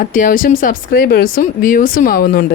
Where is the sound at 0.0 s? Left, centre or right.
Left.